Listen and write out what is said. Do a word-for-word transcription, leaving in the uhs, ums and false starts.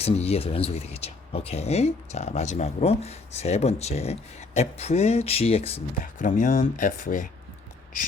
X는 이에서 연속이 되겠죠. 오케이. 자, 마지막으로 세 번째 f의 지엑스입니다. 그러면 f의.